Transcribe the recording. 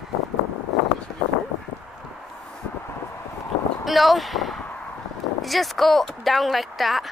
No. Just go down like that.